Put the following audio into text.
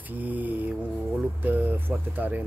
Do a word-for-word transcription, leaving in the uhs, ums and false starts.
Fi o luptă foarte tare.